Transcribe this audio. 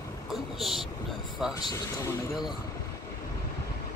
Colours and how fast it's coming together.